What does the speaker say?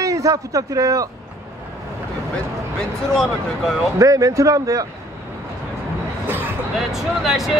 인사 부탁드려요. 멘트로 하면 될까요? 네, 멘트로 하면 돼요. 네, 추운 날씨에.